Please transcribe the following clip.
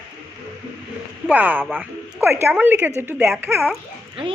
বাবা, কই কেমন লিখেছে একটু দেখা। আমি।